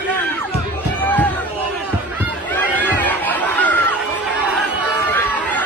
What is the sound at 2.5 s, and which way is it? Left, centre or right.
Chatter, centre.